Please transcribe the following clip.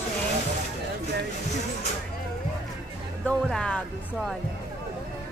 Dourados, olha.